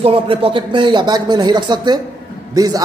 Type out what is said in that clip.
को हम अपने पॉकेट में या बैग में नहीं रख सकते। These.